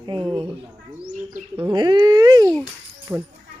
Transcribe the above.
เอ้ย พุ่น